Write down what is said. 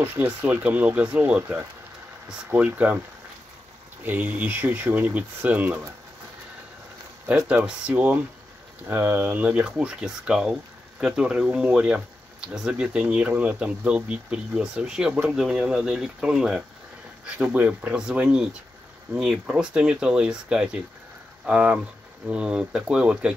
Уж не столько много золота, сколько еще чего-нибудь ценного. Это все на верхушке скал, которые у моря забетонировано, там долбить придется. Вообще оборудование надо электронное, чтобы прозвонить не просто металлоискатель, а такое вот, как